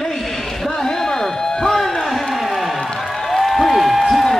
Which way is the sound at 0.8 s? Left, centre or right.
Centre.